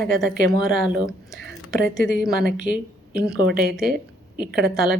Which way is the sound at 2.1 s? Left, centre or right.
Centre.